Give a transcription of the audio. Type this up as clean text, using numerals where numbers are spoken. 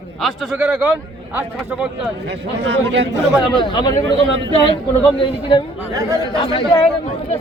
800 কেন এখন? 850। আমার কোনো কম, আপনি দেখেন কোনো কম নেই কিনা আমি। আপনি দেখেন।